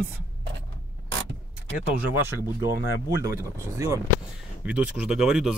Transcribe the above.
Это уже ваша будет головная боль. Давайте так вот сделаем. Видосик уже договорю, да.